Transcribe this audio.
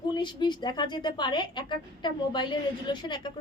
19-20 দেখা যেতে পারে, এক একটা মোবাইলের রেজুলেশন এক এক।